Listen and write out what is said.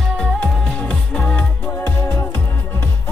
It's my world.